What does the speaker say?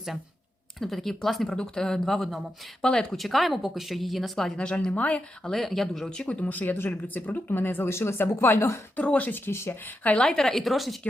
Тобто такий класний продукт два в одному. Палетку чекаємо, поки що її на складі, на жаль, немає, але я дуже очікую, тому що я дуже люблю цей продукт. У мене залишилося буквально трошечки ще хайлайтера і трошечки.